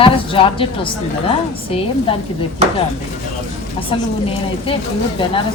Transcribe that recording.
Banaras georgette వస్తుంది కదా, same దానికి రెప్లికా అండి. అసలు నేనైతే ప్యూర్ బెనారస్.